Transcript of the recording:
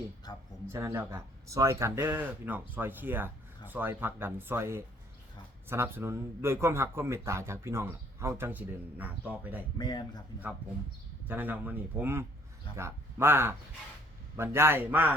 ครับผม ฉะนั้นแล้วก็ซอยกันเด้อพี่น้องซอยเชียร์ ครับ ซอยผลักดันซอย ครับ สนับสนุนด้วยความฮักความเมตตาจากพี่น้องล่ะเฮาจังสิเดินหน้าต่อไปได้ แม่นครับพี่น้อง ครับผมฉะนั้นแล้วมื้อนี้ผม ครับ ก็มาบรรยายมา